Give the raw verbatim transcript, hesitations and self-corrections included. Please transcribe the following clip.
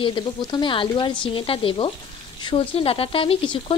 দিয়ে দেবো। প্রথমে আলু আর ঝিঙেটা দেবো। সজনে ডাঁটাটা আমি কিছুক্ষণ।